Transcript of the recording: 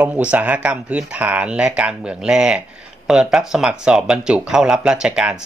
รมอุตสาหกรรมพื้นฐานและการเหมืองแร่ เปิดรับสมัครสอบบรรจุเข้ารับราชการ